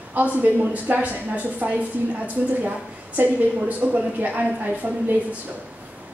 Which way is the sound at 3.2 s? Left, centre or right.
Right.